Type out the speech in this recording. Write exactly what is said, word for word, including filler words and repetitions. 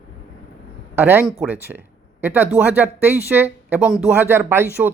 Rank করেছে। এটা দু হাজার তেইশে এবং দু হাজার বাইশেও।